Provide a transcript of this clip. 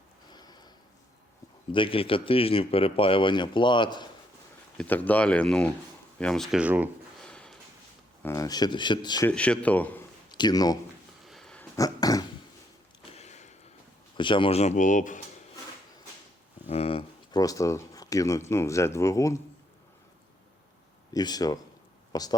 Декілька тижнів перепаювання плат і так далі. Ну, я вам скажу, ще то кіно. Хоча можна було б просто вкинути, ну, взяти двигун і все.